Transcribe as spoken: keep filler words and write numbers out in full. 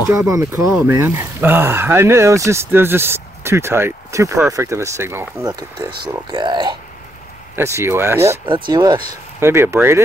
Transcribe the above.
Job on the call, man. Uh, I knew it was just it was just too tight, too perfect of a signal. Look at this little guy. That's U S. Yep, that's U S. Maybe a braided.